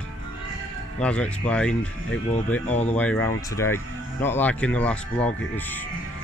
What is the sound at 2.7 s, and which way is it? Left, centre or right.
Speech, left.